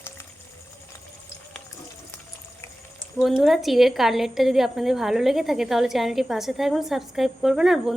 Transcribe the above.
বন্ধুরা, চিড়ের কাটলেটটা যদি আপনাদের ভালো লেগে থাকে তাহলে চ্যানেলটি পাশে থাকবেন, সাবস্ক্রাইব করবেন আর।